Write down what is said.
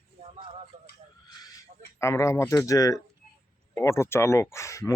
আমরা আমাদের যে অটো চালক।